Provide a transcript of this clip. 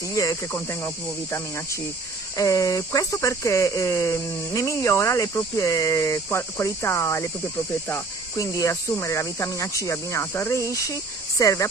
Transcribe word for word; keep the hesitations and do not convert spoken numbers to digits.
Che contengono proprio vitamina C. Eh, questo perché eh, ne migliora le proprie qualità, le proprie proprietà, quindi assumere la vitamina C abbinata al reishi serve.